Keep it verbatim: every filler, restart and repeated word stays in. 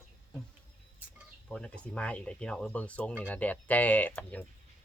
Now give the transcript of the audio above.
ฝนน่ะก็สิมาอีกแล้วพี่น้องเอ้ยเบิ่งทรงนี่นะแดดแจ้ปันยัง